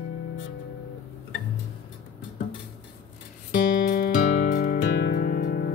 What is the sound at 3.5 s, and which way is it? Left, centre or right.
Music, left.